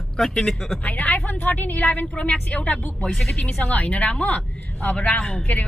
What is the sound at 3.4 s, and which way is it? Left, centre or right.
Speech, left.